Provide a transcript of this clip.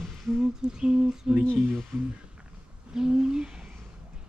Sini, sini, sini. Licking your finger.